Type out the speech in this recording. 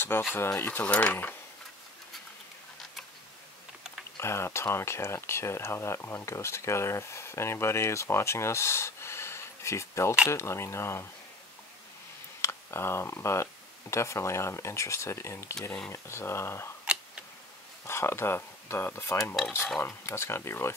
About the Italeri Tomcat kit, how that one goes together. If anybody is watching this, if you've built it, let me know. But definitely I'm interested in getting the Finemolds one. That's going to be really